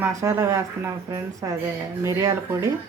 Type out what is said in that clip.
మసాలా వేస్తున్నాం ఫ్రెండ్స్, అదే మిరియాల పొడి.